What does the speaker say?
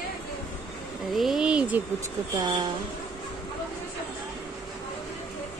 আর এই যে পুচকোটা।